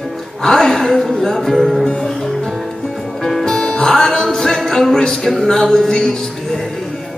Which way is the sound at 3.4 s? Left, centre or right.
Centre.